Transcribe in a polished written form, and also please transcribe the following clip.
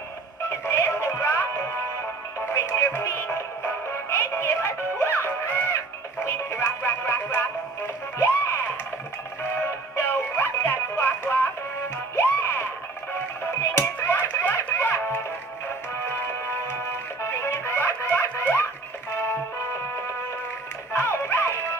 To dance and rock, raise your beak and give a squawk. We can rock, rock, rock, rock. Yeah! So rock that squawk, squawk. Yeah! Sing it squawk, squawk, squawk. Sing it squawk, squawk, squawk. All right!